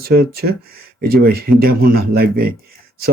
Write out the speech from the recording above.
হচ্ছে এই যে ভাই ডেমো না লাইভে। সো।